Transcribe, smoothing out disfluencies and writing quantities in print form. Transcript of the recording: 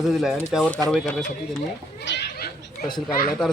दिला आहे आणि त्यावर कारवाई करण्यासाठी त्यांनी तहसील कार्यालयात अर्ज.